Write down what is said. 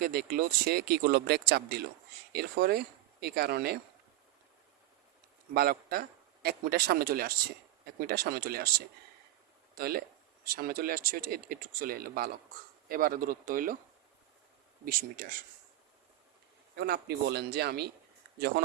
দেখলো, সে কি করলো? ব্রেক চাপ দিল। এরপরে এই কারণে বালকটা 1 মিটার সামনে চলে আসছে, 1 মিটার সামনে চলে আসছে। তাহলে সামনে চলে আসছে হচ্ছে এটুকু চলে এলো বালক। এবার দূরত্ব হইলো 20 মিটার। এখন আপনি বলেন যে আমি যখন